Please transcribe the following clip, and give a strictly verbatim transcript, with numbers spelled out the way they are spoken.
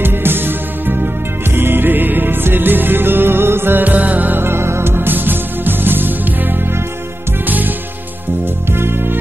धीरे से लिख दो जरा।